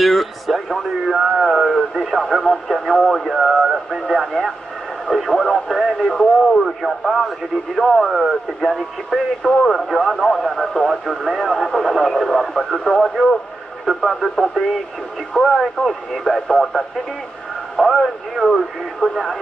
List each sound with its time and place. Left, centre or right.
0.0 s speech: centre
3.3 s radio: centre
6.1 s speech: centre
6.6 s speech: centre
10.9 s speech: centre
15.3 s speech: centre